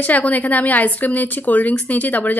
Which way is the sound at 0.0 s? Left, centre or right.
Left.